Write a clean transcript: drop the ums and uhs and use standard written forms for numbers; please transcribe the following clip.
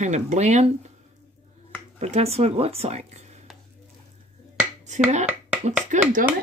Kind of bland, but that's what it looks like. See that? Looks good, doesn't it?